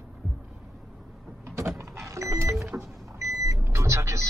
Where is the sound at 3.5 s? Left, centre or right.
Right.